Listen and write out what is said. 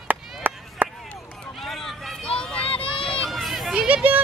Go, Maddox! You can do it.